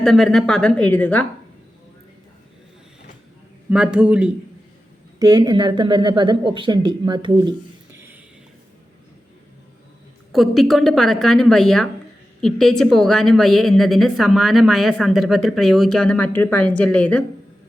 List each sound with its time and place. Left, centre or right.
0.0 s a woman's voice: centre
3.7 s a woman's voice: centre
5.2 s a woman's voice: centre
10.3 s a woman's voice: centre